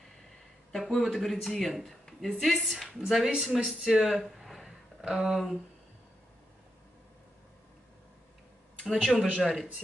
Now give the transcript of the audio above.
Такой вот ингредиент. И здесь в зависимости, на чем вы жарите.